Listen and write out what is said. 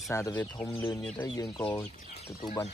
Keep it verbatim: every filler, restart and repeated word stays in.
សារតែវាធំលឿនយូរទៅយើងក៏ទទួលបាន។